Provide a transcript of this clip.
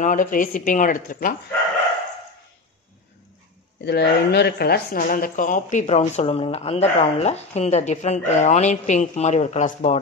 Free ஷிப்பிங்கோடு எடுத்துக்கலாம். இதில் இன்னொரு கலர்ஸ் நல்லா அந்த காப்பி ப்ரௌன் சொல்லுவோம் இல்லைங்களா, அந்த ப்ரௌனில் இந்த different onion pink மாதிரி ஒரு கலர்ஸ்.